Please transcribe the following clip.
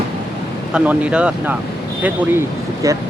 ถนนนี้เด้อพี่น้องเพชรบุรี17